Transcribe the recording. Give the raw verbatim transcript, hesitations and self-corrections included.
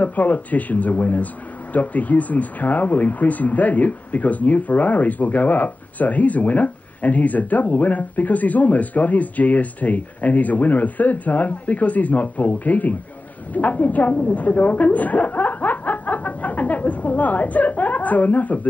The politicians are winners. Doctor Hewson's car will increase in value because new Ferraris will go up, so he's a winner. And he's a double winner because he's almost got his G S T. And he's a winner a third time because he's not Paul Keating. Up you jump, Mister Dawkins. And that was polite. So enough of the